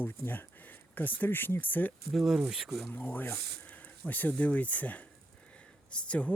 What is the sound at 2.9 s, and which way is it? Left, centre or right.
Speech, left.